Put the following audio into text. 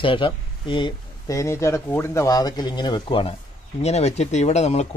ശേഷം ഈ തേനീച്ചയുടെ കൂടിന്റെ വാതക്കൽ ഇങ്ങനെ വെക്കുവാണ്. ഇങ്ങനെ വെച്ചിട്ട് ഇവിടെ നമ്മൾ